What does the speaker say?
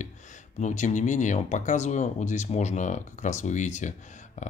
Но тем не менее я вам показываю. Вот здесь можно, как раз вы видите,